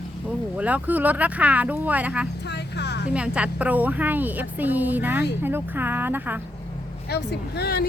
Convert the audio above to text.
โอ้โห แล้วคือลดราคาด้วยนะคะ ใช่ค่ะ พี่แหม่มจัดโปรให้ FC นะ ให้ลูกค้านะคะ L15